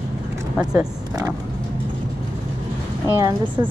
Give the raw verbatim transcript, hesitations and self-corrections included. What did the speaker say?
What's this? Oh. And this is